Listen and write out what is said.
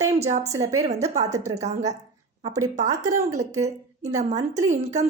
Time job சில பேர் வந்து பார்த்துட்ருக்காங்க. அப்படி பார்க்குறவங்களுக்கு இந்த மந்த்லி இன்கம்.